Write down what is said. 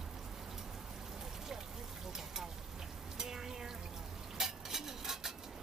嘿啊嘿啊。